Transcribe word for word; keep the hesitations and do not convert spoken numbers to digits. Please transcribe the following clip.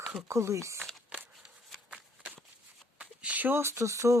Колись. Що стосовно